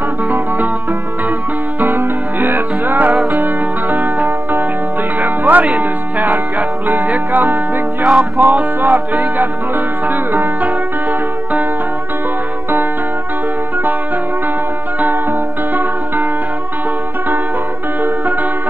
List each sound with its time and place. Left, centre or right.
1.8 s music: right
15.7 s music: right
18.0 s music: right